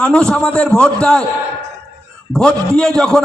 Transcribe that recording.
মানুষ আমাদের ভোট দেয়, ভোট দিয়ে যখন।